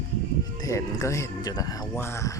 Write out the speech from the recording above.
เห็นก็เห็นอยู่นะฮะว่า